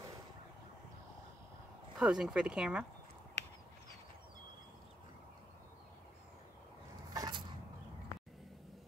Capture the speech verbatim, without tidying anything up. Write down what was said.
Posing for the camera.